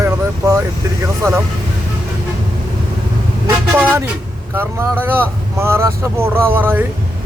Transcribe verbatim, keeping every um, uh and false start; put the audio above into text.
ഇപ്പോൾ എത്തിയിരിക്കുന്ന സ്ഥലം നിപ്പാനി, കർണാടക മഹാരാഷ്ട്ര ബോർഡർ ആവാറായി.